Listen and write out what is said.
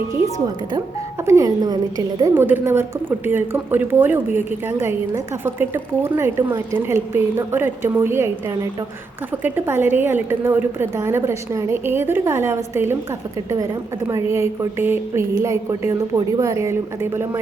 സ്വാഗതം. അപ്പോൾ ഞാനിന്ന് വന്നിട്ടുള്ളത് മുതിർന്നവർക്കും കുട്ടികൾക്കും ഒരുപോലെ ഉപയോഗിക്കാൻ കഴിയുന്ന കഫക്കെട്ട് പൂർണ്ണമായിട്ടും മാറ്റാൻ ഹെൽപ്പ് ചെയ്യുന്ന ഒരൊറ്റമൂലിയായിട്ടാണ് കേട്ടോ. കഫക്കെട്ട് പലരെയും അലട്ടുന്ന ഒരു പ്രധാന പ്രശ്നമാണ്. ഏതൊരു കാലാവസ്ഥയിലും കഫക്കെട്ട് വരാം. അത് മഴയായിക്കോട്ടെ വെയിലായിക്കോട്ടെ ഒന്ന് പൊടി പാറിയാലും അതേപോലെ.